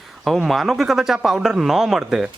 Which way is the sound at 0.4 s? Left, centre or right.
Centre.